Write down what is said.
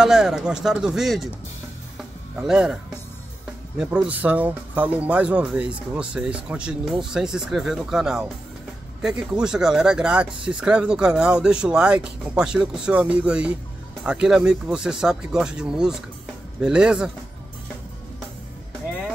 Galera, gostaram do vídeo? Galera, minha produção falou mais uma vez que vocês continuam sem se inscrever no canal. O que é que custa, galera? É grátis. Se inscreve no canal, deixa o like, compartilha com seu amigo aí. Aquele amigo que você sabe que gosta de música. Beleza? É.